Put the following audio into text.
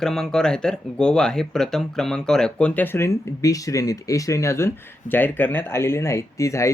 क्रमांकावर आहे? तर गोवा हे प्रथम क्रमांकावर आहे. कोणत्या श्रेणीत? बी श्रेणीत. ए श्रेणी अजून जाहीर करण्यात आलेली नाही, ती जाहीर.